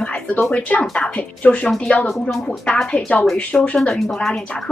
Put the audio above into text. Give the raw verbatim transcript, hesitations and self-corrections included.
孩子都会这样搭配，就是用低腰的工装裤搭配较为修身的运动拉链夹克。